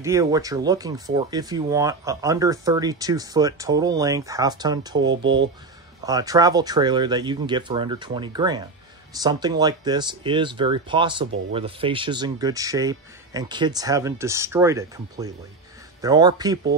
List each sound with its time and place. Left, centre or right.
0.0 s speech: centre
6.0 s speech: centre